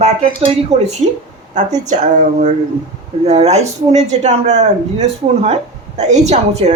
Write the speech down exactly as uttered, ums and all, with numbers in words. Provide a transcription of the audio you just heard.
Batter তৈরি করেছি, তাতে রাইস স্পুনের যেটা আমরা ডিনার স্পুন হয়, তা এই চামচের।